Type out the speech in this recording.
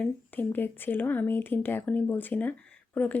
Theme cake ছিল। আমি এই থিমটা এখনই বলছি না, পুরো।